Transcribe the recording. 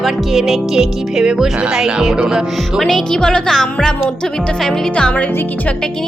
আবার কে নে কে কি ভেবে বসবে, তাই নিয়ে না, মোটেও না। মানে কি বলতো, আমরা মধ্যবিত্ত ফ্যামিলি তো, আমরা যদি কিছু একটা কিনি।